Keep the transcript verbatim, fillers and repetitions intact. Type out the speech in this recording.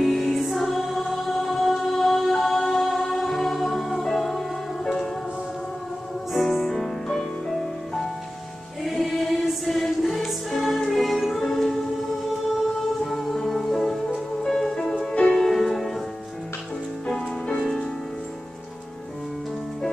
Jesus is in this very room.